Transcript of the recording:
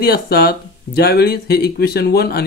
असतात? ज्यावेळी हे इक्वेशन 1 आणि